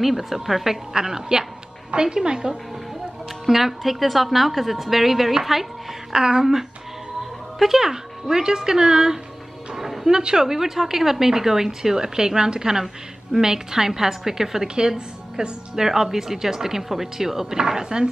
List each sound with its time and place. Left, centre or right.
0.0 s a woman's voice: centre
0.9 s speech: centre
3.4 s a woman's voice: centre
6.1 s speech: right
7.5 s speech: centre
9.8 s music: centre
10.1 s a woman's voice: right
14.8 s a woman's voice: right